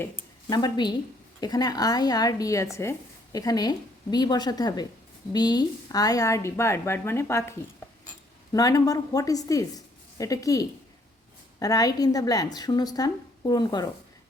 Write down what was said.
Number B, এখানে IRD আছে, এখানে বি বসাতে হবে। BIRD, bird, bird মানে পাখি। 9 নম্বর, What is this? এটা কি? Write in the blanks, শূন্যস্থান পূরণ করো।